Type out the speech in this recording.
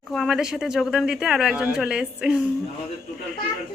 আমাদের সাথে যোগদান দিতে আরো একজন চলে এসেছে।